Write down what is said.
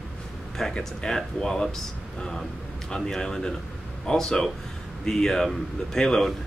Packets at Wallops on the island, and also the payload.